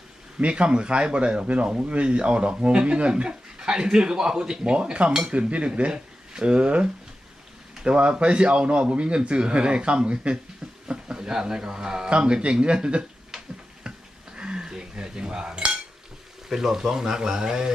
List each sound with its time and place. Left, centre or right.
0.4 s speech: right
13.3 s tick-tock: centre
13.8 s a sound: right
14.7 s cutlery: centre
16.4 s speech: centre